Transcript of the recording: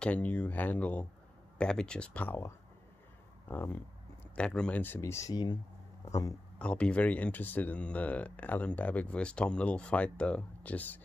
Can you handle Babic's power? That remains to be seen. I'll be very interested in the Alen Babic versus Tom Little fight, though, just